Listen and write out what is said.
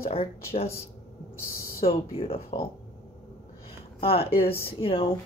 Are just so beautiful. Is, you know,